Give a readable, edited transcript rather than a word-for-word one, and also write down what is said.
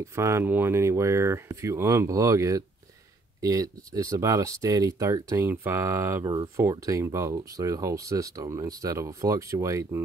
Find one anywhere. If you unplug it, it's about a steady 13.5 or 14 volts through the whole system instead of a fluctuating.